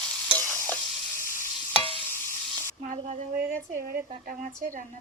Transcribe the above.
মাছ ভাজা হয়ে গেছে, এবারে কাটা মাছের রান্না।